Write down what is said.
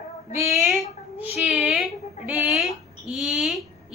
B C D E.